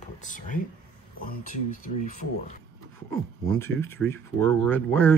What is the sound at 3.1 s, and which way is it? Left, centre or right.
Speech, centre.